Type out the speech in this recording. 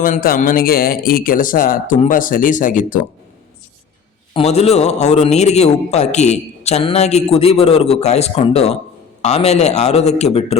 ಅಮ್ಮನಿಗೆ ಈ ಕೆಲಸ ತುಂಬ ಸಲೀಸಾಗಿತ್ತು. ಮೊದಲು ಅವರು ನೀರಿಗೆ ಉಪ್ಪಾಕಿ ಚೆನ್ನಾಗಿ ಕುದಿ ಬರೋವರೆಗೂ ಕಾಯಿಸ್ಕೊಂಡು ಆಮೇಲೆ ಆರೋದಕ್ಕೆ ಬಿಟ್ಟರು.